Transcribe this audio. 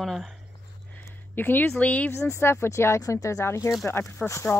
You can use leaves and stuff, which yeah, I cleaned those out of here, but I prefer straw.